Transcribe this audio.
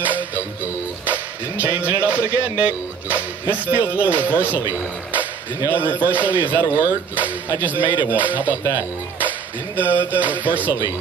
Changing it up again, Nick. This feels a little reversal-y. You know, reversal-y, is that a word? I just made it one. How about that? Reversal-y.